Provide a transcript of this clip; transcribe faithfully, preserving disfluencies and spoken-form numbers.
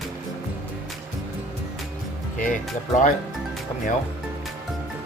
โอเค เรียบร้อยข้าวเหนียว